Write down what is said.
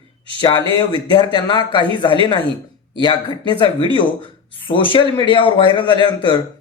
शालेय विद्यार्थ्यांना काही झाले नाही. या घटनेचा व्हिडिओ सोशल मीडियावर व्हायरल झाल्यानंतर.